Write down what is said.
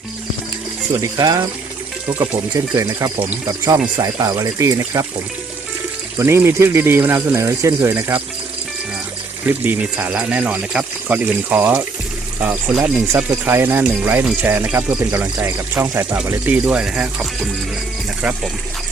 สวัสดีครับพบกับผมเช่นเคยนะครับผมกับช่องสายป่าวาไรตี้นะครับผม วันนี้มีทริคดีๆมานำเสนอเช่นเคยนะครับ คลิปดีมีสาระแน่นอนนะครับ ก่อนอื่นขอ คนละ1 subscribe นะ1ไลค์1แชร์นะครับเพื่อเป็นกำลังใจกับช่องสายป่าวาไรตี้ด้วยนะฮะขอบคุณนะครับผม